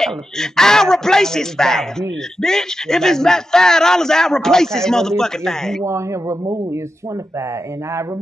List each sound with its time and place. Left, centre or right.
0.0 s speech: centre
5.9 s speech: right